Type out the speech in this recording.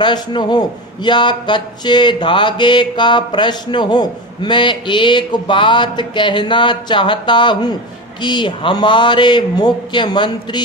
प्रश्न हो या कच्चे धागे का प्रश्न हो, मैं एक बात कहना चाहता हूं कि हमारे मुख्यमंत्री।